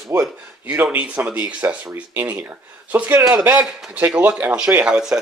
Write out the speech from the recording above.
Wood, you don't need some of the accessories in here. So let's get it out of the bag and take a look, and I'll show you how it sets.